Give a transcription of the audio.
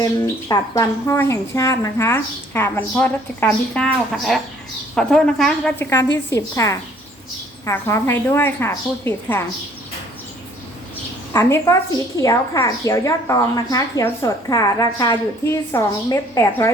ตัดวันพ่อแห่งชาตินะคะ ค่ะวันพ่อรัชกาลที่9ค่ะขอโทษนะคะ รัชกาลที่10ค่ะ ค่ะขออภัยด้วยค่ะ พูดผิดค่ะ อันนี้ก็สีเขียวค่ะ เขียวยอดตองนะคะ เขียวสดค่ะ ราคาอยู่ที่2 เม็ด800